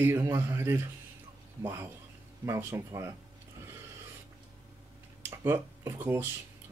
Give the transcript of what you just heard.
Eaten one-handed. Wow, mouth's on fire. But of course,